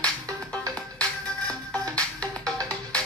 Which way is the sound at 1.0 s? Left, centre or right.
Centre.